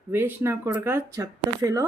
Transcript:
Waste నా కొడక, చెత్త ఫెలో.